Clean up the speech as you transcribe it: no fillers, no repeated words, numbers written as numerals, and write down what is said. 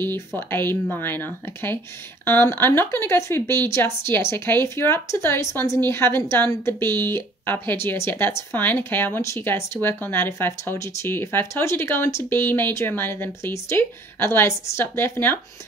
For A minor, okay? I'm not going to go through B just yet, okay? If you're up to those ones and you haven't done the B arpeggios yet, that's fine, okay? I want you guys to work on that if I've told you to. If I've told you to go into B major and minor, then please do. Otherwise, stop there for now.